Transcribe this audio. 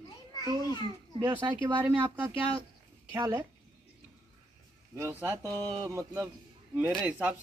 तो इस व्यवसाय के बारे में आपका क्या ख्याल है? व्यवसाय तो मतलब मेरे हिसाब।